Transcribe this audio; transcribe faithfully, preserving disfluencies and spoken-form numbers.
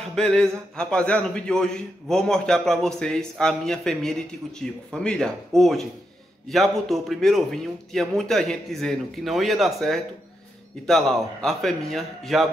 Beleza? Rapaziada, no vídeo de hoje vou mostrar pra vocês a minha fêmea de tico-tico. Família, hoje já botou o primeiro ovinho. Tinha muita gente dizendo que não ia dar certo. E tá lá, ó, a fêmea já